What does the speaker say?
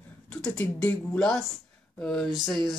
Tout était dégueulasse.